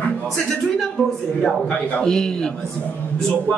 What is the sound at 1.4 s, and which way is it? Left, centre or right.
A man's voice, centre.